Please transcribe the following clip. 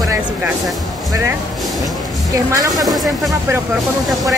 Fuera de su casa, ¿verdad? Que es malo cuando uno se enferma, pero peor cuando está fuera.